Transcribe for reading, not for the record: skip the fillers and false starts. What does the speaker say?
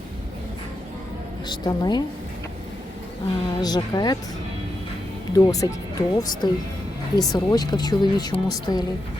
Штани, жакет досить товстий і сорочка в чоловічому стилі.